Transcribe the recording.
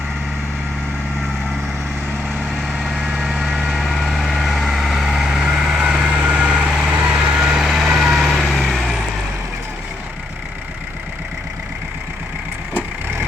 (no speech)